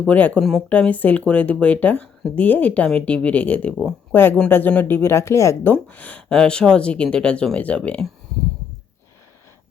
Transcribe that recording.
পরে এখন মুখটা আমি সেল করে দেবো। এটা দিয়ে এটা আমি ডিবি রেখে দেবো। কয়েক ঘন্টার জন্য ডিবি রাখলে একদম সহজেই কিন্তু এটা জমে যাবে।